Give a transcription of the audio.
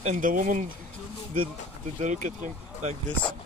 And the woman did look at him like this.